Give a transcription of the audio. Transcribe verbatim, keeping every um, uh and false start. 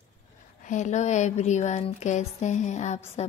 Hello everyone, कैसे हैं आप सब।